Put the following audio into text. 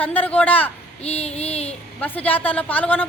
అందరూ కూడా ఈ బస్సు జాతరలో పాల్గొన.